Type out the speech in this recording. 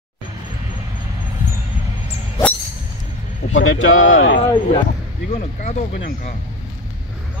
오빠 đẹp trai. 이거는 까도 그냥 가.